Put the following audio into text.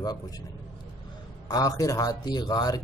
कुछ नहीं। आखिर हाथी गार।